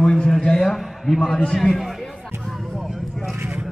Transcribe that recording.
Sinar Jaya, Bima Adi Sipit.